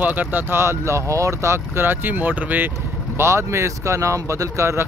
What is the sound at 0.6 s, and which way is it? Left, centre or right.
Speech, right.